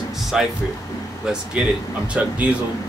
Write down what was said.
Cypher. Let's get it. I'm Chuck Diesel.